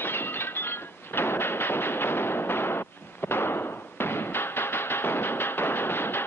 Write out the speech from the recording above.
(no speech)